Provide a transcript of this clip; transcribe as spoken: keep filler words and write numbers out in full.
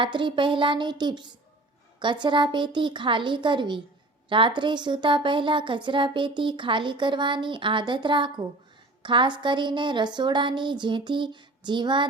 રાત્રિ પહેલાંની ટિપ્સ. કચરાપેટી ખાલી કરવી. રાત્રે સૂતા પહેલાં કચરાપેટી ખાલી કરવાની આદત રાખો, ખાસ કરીને રસોડાની, જેથી જીવાત.